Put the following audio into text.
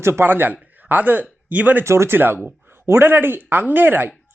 പറഞ്ഞാൽ അത് ഇവന് ചൊറിച്ചിലാകൂ. ഉടനടി അങ്ങേരായി.